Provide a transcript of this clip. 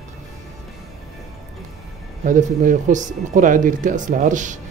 هذا فيما يخص القرعة ديال كأس العرش.